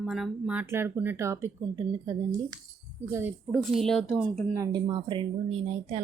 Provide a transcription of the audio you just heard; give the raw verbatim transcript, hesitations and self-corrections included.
మనం మాట్లాడుకున్న టాపిక్ ఉంటుంది కదండి, ఇక అది ఎప్పుడు ఫీల్ అవుతూ ఉంటుందండి మా ఫ్రెండ్. నేనైతే.